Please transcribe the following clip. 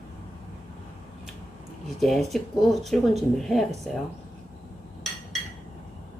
이제 씻고 출근 준비를 해야겠어요.